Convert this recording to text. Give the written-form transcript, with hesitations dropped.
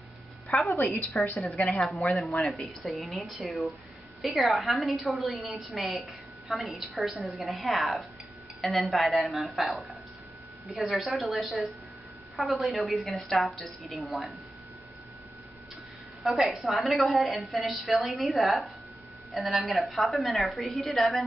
Probably each person is going to have more than one of these, so you need to figure out how many total you need to make, how many each person is going to have, and then buy that amount of Philo Cups. Because they're so delicious, probably nobody's going to stop just eating one. Okay, so I'm going to go ahead and finish filling these up, and then I'm going to pop them in our preheated oven.